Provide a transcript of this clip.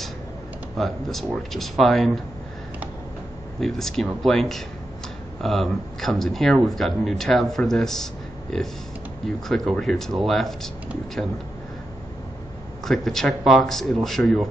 But this will work just fine. Leave the schema blank. Comes in here, we've got a new tab for this. If you click over here to the left, you can click the checkbox. It'll show you a